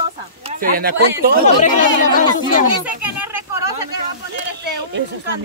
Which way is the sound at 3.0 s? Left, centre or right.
Centre.